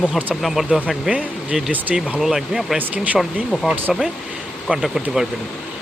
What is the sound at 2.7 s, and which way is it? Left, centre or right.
Speech, right.